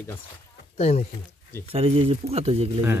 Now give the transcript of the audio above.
গাছটা। তাই নাকি? স্যার এই যে পোকা তো যেগুলো। হ্যাঁ।